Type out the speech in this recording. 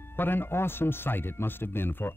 What an awesome sight it must have been for